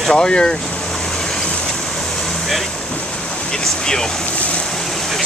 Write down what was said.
It's all yours. Ready? Get a steel.